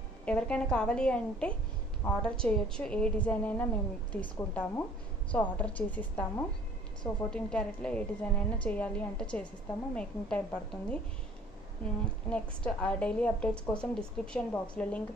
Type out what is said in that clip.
ఎవరికైనా కావాలి అంటే ఆర్డర్ చేయొచ్చు. ఏ డిజైన్ అయినా మేము తీసుకుంటాము. So order చేసిస్తాము. సో 14 క్యారెట్లో ఏ డిజైన్ అయినా చేయాలి అంటే చేసిస్తాము. మేకింగ్ టైం పడుతుంది. Next daily updates కోసం డిస్క్రిప్షన్ బాక్స్లో లింక్.